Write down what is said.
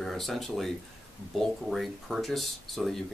Are essentially bulk rate purchase so that you